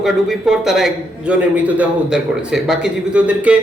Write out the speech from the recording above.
নৌকাডুবির পর তারা একজনের মৃতদেহ উদ্ধার করেছে। বাকি জীবিতদেরকে।